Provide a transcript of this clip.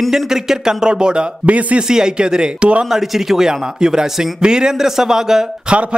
Indian cricket control board BCCIക്കെതിരെ തുറന്നടിച്ചിരിക്കുകയാണ് Yuvraj Singh. Virendra Sehwag,